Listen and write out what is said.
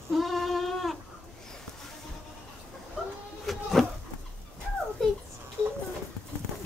Oh, it's cute.